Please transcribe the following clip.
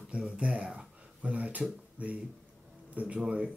They were there when I took the drawing.